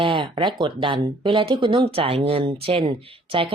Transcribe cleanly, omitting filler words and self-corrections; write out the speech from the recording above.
และกดดัน เวลาที่คุณต้องจ่ายเงิน เช่น จ่าย